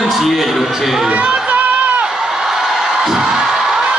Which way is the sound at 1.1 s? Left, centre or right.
Right.